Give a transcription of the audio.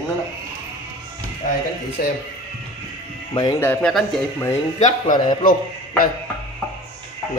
Nữa nè. Đây các anh chị xem. Miệng đẹp nha các anh chị, miệng rất là đẹp luôn. Đây.